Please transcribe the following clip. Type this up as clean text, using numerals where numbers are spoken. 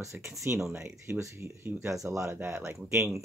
It's a casino night. He does a lot of that, like game.